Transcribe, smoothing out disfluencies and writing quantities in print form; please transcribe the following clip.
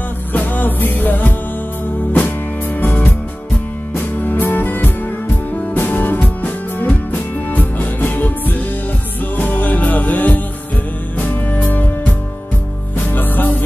החבילה. אני רוצה לחזור אל הרכב.